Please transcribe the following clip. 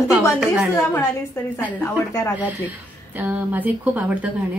ती बंदिश सुद्धा म्हणालीस तरी चालेल, आवडत्या रागातली. माझं एक खूप आवडतं गाणं आहे.